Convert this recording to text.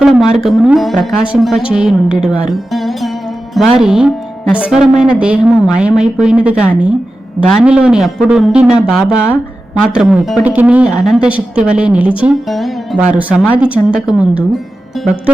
మార్గమును ప్రకాశింపచేయునుండెడివారు. వారి నశ్వరమైన దేహము మాయమైపోయినది గాని దానిలోని అప్పుడు ఉండిన బాబా మాత్రము ఇప్పటికీ అనంత శక్తి వలె నిలిచి వారు సమాధి చెందకముందు భక్తుల.